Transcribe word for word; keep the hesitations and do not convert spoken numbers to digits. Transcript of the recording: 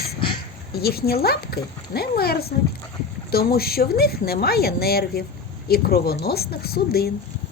Їхні лапки не мерзнуть, тому що в них немає нервів і кровоносних судин.